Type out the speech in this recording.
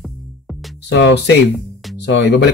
So, save. So, ibabalik.